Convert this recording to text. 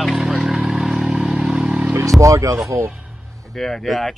That was quicker. It fogged out of the hole. It did, yeah.